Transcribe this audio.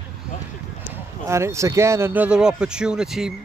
And it's again another opportunity.